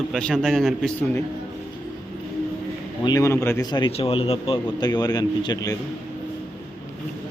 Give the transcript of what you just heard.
ప్రశాంతంగా కనిపిస్తుంది. ఓన్లీ మనం ప్రతిసారి ఇచ్చేవాళ్ళు తప్ప కొత్తగా ఎవరు కనిపించట్లేదు.